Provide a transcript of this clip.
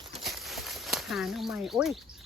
หาหน่อไม้ โอ้ย